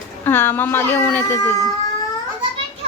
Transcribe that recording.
हा, मम्मा घेऊन येते तुझी.